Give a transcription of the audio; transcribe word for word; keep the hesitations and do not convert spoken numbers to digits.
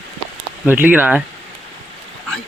भेटली की नाही?